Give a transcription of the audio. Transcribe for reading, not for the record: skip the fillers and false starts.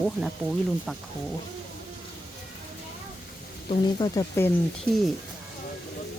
นะปู่วิรุณปักโข ตรงนี้ก็จะเป็นที่